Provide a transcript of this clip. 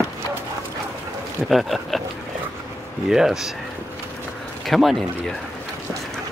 Yes. Come on, India.